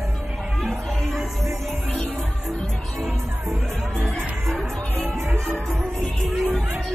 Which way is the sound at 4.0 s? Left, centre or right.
Centre.